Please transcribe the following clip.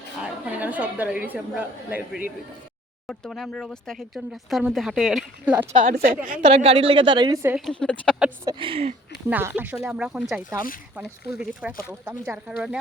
আর ওখানে এখানে সব দাঁড়াই রয়েছে, আমরা লাইব্রেরি। বর্তমানে আমরা অবস্থা, এক একজন রাস্তার মধ্যে হাঁটে লাচা আসছে, তারা গাড়ির লেগে দাঁড়াই রয়েছে, লাচা আসছে না। আসলে আমরা এখন যাইতাম মানে স্কুল ভিজিট করে ফটো উঠতাম, যার কারণে।